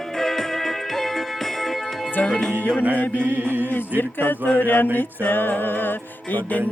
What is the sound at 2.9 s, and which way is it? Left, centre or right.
Music, left.